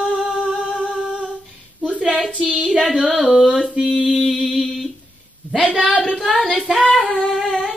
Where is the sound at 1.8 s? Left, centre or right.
Right.